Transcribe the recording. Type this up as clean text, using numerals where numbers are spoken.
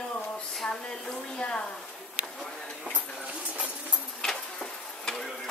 Dios, aleluya.